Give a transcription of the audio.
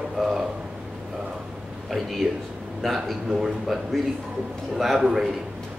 Ideas, not ignoring, but really collaborating.